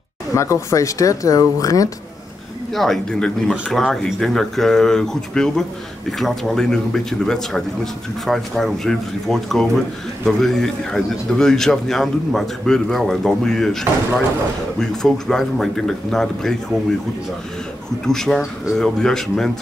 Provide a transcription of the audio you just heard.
Marco, gefeliciteerd. Hoe ging het? Ja, ik denk dat ik niet mag klagen. Ik denk dat ik goed speelde. Ik laat hem alleen nog een beetje in de wedstrijd. Ik mis natuurlijk 5 pijlen om 7-3 voor te komen. Dat wil je zelf niet aandoen, maar het gebeurde wel. En dan moet je scherp blijven, moet je gefocust blijven. Maar ik denk dat ik na de break gewoon weer goed toesla. Op het juiste moment.